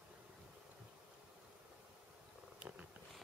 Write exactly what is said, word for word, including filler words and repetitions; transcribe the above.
(no speech)